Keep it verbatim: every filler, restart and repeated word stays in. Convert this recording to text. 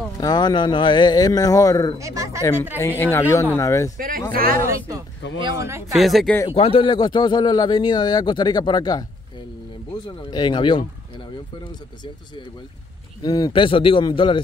No, no, no, es, es mejor en, en, en avión de una vez. Pero es caro. ¿Cómo no? Fíjese que, ¿cuánto le costó solo la venida de allá a Costa Rica para acá? ¿En, en bus o en avión? En avión. En avión fueron setecientos y de vuelta. Mm, pesos, digo, dólares.